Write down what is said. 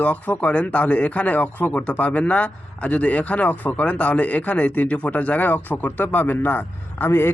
ওয়াকফ করেন তাহলে এখানে ওয়াকফ করতে পারবেন না, আর যদি এখানে ওয়াকফ করেন তাহলে এখানে এই তিনটি ফোঁটার জায়গায় ওয়াকফ করতে পারবেন না। আমি।